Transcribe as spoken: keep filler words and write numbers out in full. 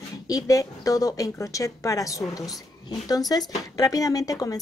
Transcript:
y de Todo en Crochet para Zurdos. Entonces, rápidamente comenzamos.